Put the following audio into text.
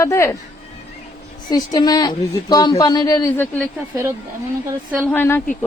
তাদের সিস্টেমে কোম্পানির রিজেক্ট লেখা ফেরত দেয়, মনে করে সেল হয় না কি।